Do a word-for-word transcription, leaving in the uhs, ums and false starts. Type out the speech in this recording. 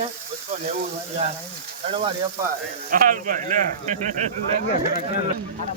બસો નેવું રૂપિયા ત્રણ વાર એફઆર. હાલ ભાઈ, લે.